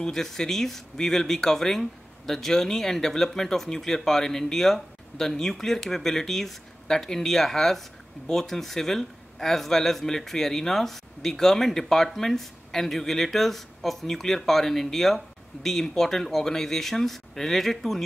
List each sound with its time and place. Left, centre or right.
0.0 s speech: centre